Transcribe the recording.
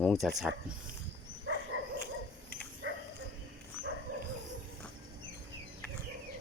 งสัสๆ